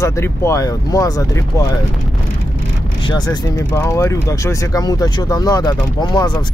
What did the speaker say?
Трепают, МАЗа трепают. Сейчас я с ними поговорю. Так что если кому-то что-то надо, там по мазовски.